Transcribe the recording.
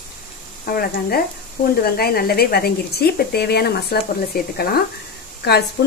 அவ்வளோதாங்க, பூண்டு வெங்காயம் நல்லாவே வதங்கிருச்சு. இப்போ தேவையான மசாலா பொருளை சேர்த்துக்கலாம். 1/4 ஸ்பூன்.